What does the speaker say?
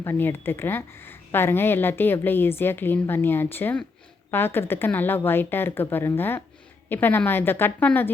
பண்ணி எடுத்துக்கிறேன். பாருங்கள், எல்லாத்தையும் எவ்வளோ ஈஸியாக க்ளீன் பண்ணியாச்சு. பார்க்குறதுக்கு நல்லா ஒயிட்டாக இருக்குது பாருங்கள். இப்போ நம்ம இதை கட் பண்ணதையும்.